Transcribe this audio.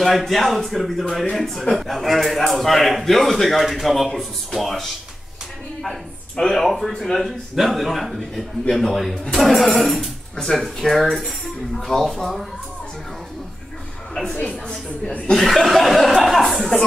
But I doubt it's going to be the right answer. That was All right. The only thing I could come up with was squash. Are they all fruits and veggies? No, they don't have to be. We have no idea. I said carrot and cauliflower. Is it cauliflower? I said spaghetti.